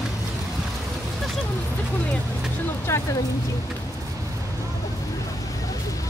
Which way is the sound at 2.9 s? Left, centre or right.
Left.